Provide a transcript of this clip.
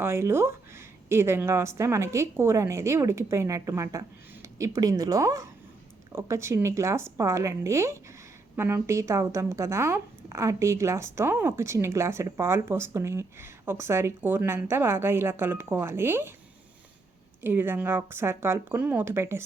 Oil ఈ విధంగా వస్తే మనకి కూర అనేది ఉడికిపోయినట్టు మాట. ఇప్పుడు ఇందులో ఒక చిన్ని గ్లాస్ పాలండి. మనం టీ తాగుతాం కదా, ఆ టీ గ్లాస్తో ఒక చిన్న గ్లాసుడు పాలు పోసుకుని ఒకసారి కూరనంతా బాగా ఇలా కలుపుకోవాలి. ఈ విధంగా ఒకసారి కలుపుకుని మూత పెట్టేసుకోవాలి.